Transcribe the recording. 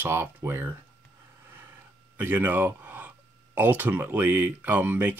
Software. You know, ultimately,